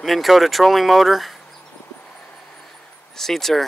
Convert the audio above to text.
Minn Kota trolling motor. Seats are